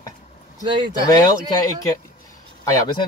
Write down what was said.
Wil je het Terwijl, ik... Ah ja, we zijn.